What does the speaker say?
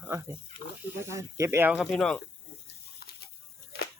เก็บแอวครับพี่น้อง